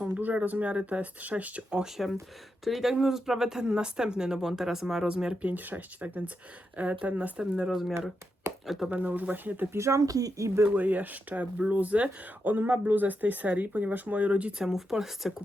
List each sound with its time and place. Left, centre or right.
0.3 s speech: right
2.0 s speech: centre
5.4 s speech: right
7.7 s speech: centre
8.9 s speech: right
9.7 s speech: right
10.8 s speech: right
14.6 s speech: centre